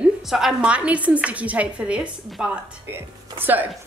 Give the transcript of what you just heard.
So I might need some sticky tape for this, but okay. So.